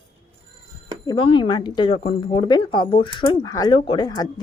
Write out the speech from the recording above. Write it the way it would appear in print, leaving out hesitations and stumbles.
এবং এই মাটিটা যখন ভরবেন অবশ্যই ভালো করে হাত